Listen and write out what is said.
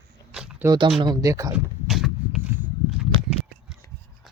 જો તમને હું દેખાડું.